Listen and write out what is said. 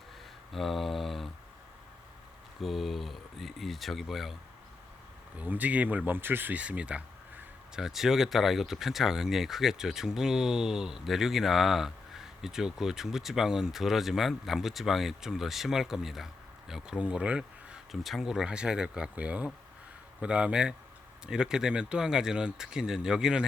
저기 뭐야, 그 움직임을 멈출 수 있습니다. 자, 지역에 따라 이것도 편차가 굉장히 크겠죠. 중부 내륙이나 이쪽 그 중부지방은 덜하지만 남부지방이 좀 더 심할 겁니다. 그런 거를 좀 참고를 하셔야 될 것 같고요. 그 다음에 이렇게 되면 또 한 가지는 특히 이제 여기는